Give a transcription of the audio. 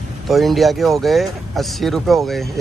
तो इंडिया के हो गए 80 रुपये हो गए।